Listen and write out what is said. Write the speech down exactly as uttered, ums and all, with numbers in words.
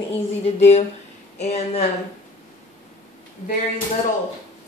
Easy to do, and um, very little.